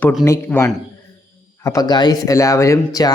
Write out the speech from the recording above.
Sputnik 1. അപ്പോൾ guys, എല്ലാവരും.